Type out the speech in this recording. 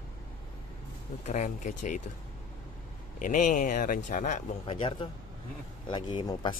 Keren kece itu. Ini rencana Bung Fajar tuh lagi mau pas.